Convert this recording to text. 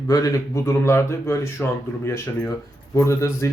Böylelik bu durumlarda böyle şu an durumu yaşanıyor. Burada da zil.